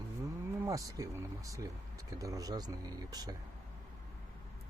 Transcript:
Нема слів, нема слів. Таке дорожезне і взагалі.